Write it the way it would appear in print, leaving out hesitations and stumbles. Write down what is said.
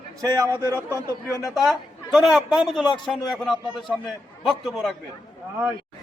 সেই আমাদের অত্যন্ত প্রিয় নেতা জনাব মাহমুদুল হক সানু এখন আপনাদের সামনে বক্তব্য রাখবেন।